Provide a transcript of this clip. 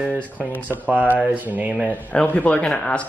Cleaning supplies, you name it. I know people are gonna ask